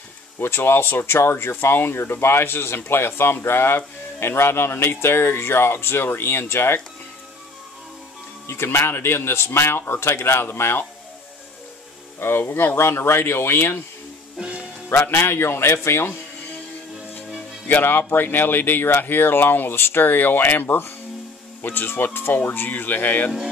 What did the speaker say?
which will also charge your phone, your devices, and play a thumb drive. And right underneath there is your auxiliary in jack. You can mount it in this mount or take it out of the mount. We're going to run the radio in. Right now you're on FM. You got an operating LED right here along with a stereo amber, which is what the Fords usually had.